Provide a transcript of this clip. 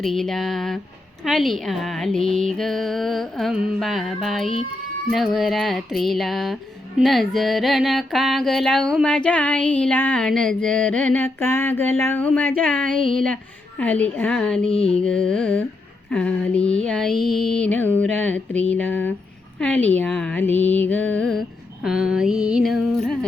आली आली ग अंबाबाई नवरात्रीला. नजर नका ग लावू माझ्या आईला, नजर नका ग लावू माझ्या आईला. आली आली ग आली आई नवरात्रीला, आली आली ग आई नवरात्रीला.